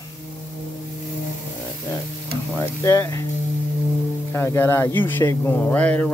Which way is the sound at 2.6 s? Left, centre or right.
Left.